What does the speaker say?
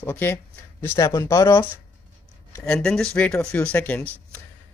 Okay, just tap on power off and then just wait a few seconds.